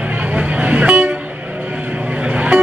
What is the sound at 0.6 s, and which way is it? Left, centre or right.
Vehicle, right.